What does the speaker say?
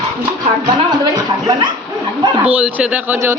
থাকবা না আমাদের বাড়ি, থাকবা না, থাকবা না। বলছে দেখো যে।